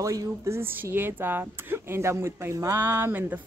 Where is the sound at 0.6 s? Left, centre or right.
Right.